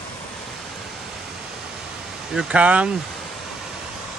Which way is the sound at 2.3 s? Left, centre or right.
Centre.